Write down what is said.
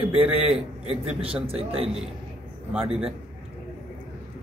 ಬೇರೆ ಎಕ್ಸಿಬಿಷನ್ ಸಹಿತ ಇಲ್ಲಿ ಮಾಡಿದೆ.